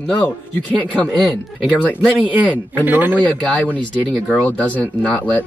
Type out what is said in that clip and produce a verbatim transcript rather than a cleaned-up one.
No, you can't come in. And Gabrielle's like, let me in. And normally a guy, when he's dating a girl, doesn't not let